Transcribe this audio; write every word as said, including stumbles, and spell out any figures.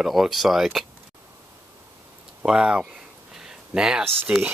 What it looks like. Wow. Nasty.